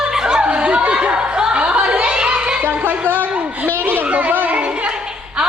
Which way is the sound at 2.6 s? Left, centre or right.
Right.